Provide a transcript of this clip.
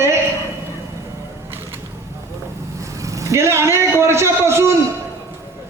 गेल्या अनेक वर्षापासून.